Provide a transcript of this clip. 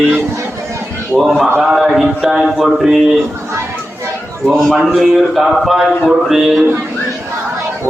ஓம் மகார அழித்தாய் போற்றி. ஓம் மண்ணுயிர் காப்பாய் போற்றி.